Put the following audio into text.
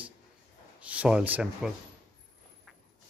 Soil sample.